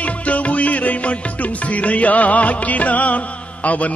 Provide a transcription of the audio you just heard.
வைத்த உயிரை மட்டும் சிறையாக்கினான் அவன்.